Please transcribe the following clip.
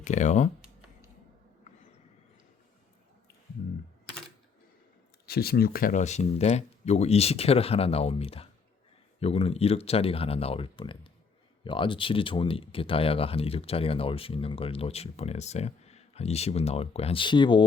볼게요. 76캐럿인데 요거 20캐럿 하나 나옵니다. 요거는 1억짜리가 하나 나올 뻔했네. 아주 질이 좋은 다이아가 한 1억짜리가 나올 수 있는 걸 놓칠 뻔했어요. 한 20은 나올 거예요. 한 15